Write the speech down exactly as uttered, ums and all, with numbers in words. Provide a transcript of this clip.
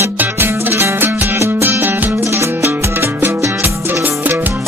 (no speech)